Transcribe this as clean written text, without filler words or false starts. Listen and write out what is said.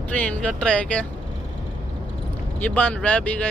Train का track है, ये बन रहा है अभी।